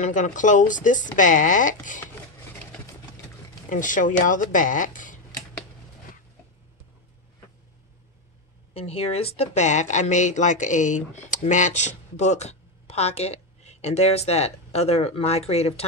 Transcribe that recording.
I'm going to close this back and show y'all the back. And here is the back. I made like a matchbook pocket. And there's that other My Creative Time.